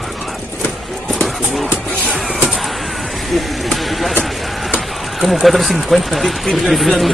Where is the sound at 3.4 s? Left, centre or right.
Centre.